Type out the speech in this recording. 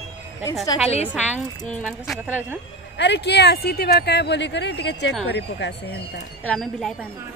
ଦେଖ, ଖାଲି ସାଙ୍ଗ ମାନଙ୍କ ସାଙ୍ଗେ କଥା ଲାଗୁଛି ନା? ଆରେ କିଏ ଆସିଥିବା କାଁ ବୋଲିକରି ଟିକେ ଚେକ୍ କରି ପକାସି ହେନ୍ତା। ତାହେଲେ ଆମେ ବିଲାଇ ପାଇମା।